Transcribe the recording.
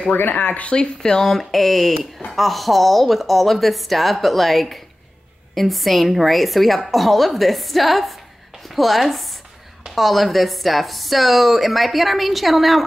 We're going to actually film a haul with all of this stuff, but insane, right? So we have all of this stuff plus all of this stuff. So it might be on our main channel now.